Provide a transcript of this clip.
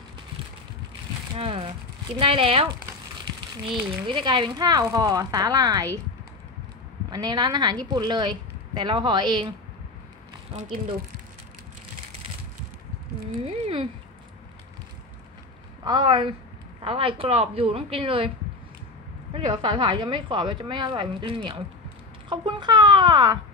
กินได้แล้ว นี่มันก็จะกลายเป็นข้าวห่อสาหร่าย เหมือนในร้านอาหารญี่ปุ่นเลย แต่เราห่อเอง ลองกินดู อร่อยสาหร่ายกรอบอยู่ต้องกินเลย แล้วเดี๋ยวสาหร่ายจะไม่กรอบแล้วจะไม่อร่อยมันจะเหนียว ขอบคุณค่ะ